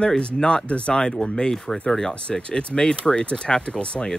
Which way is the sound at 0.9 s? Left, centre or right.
Left.